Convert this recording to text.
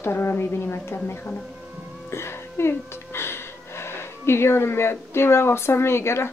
دخترها را می‌بینی مکتب می‌خوانه؟ هیچ. گریانم میاد، دل غصه می‌گیره.